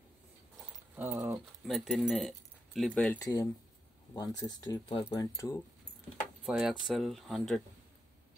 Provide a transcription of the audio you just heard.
මේ තියෙන්නේ Liebherr LTM 165.2 5 axle 100.